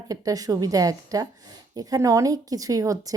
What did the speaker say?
মার্কেটটার সুবিধা একটা, এখানে অনেক কিছুই হচ্ছে।